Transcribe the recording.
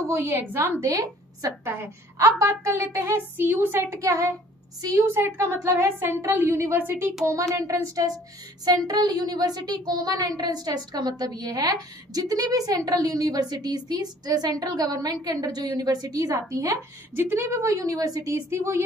वो ये एग्जाम दे सकता है। अब बात कर लेते हैं CUSAT क्या है। CUSAT का मतलब है Central University Common Entrance Test। Central University Common Entrance Test का मतलब ये है जितनी भी सेंट्रल यूनिवर्सिटीज थी, सेंट्रल गवर्नमेंट के अंडर जो यूनिवर्सिटीज आती हैं, जितनी भी वो यूनिवर्सिटीज थी वो ये